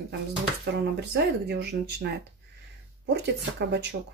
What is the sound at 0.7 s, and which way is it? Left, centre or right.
Speech, right.